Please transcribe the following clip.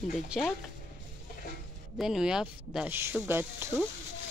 In the jug. Then we have the sugar too.